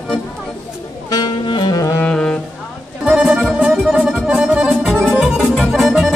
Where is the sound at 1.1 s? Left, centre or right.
Left.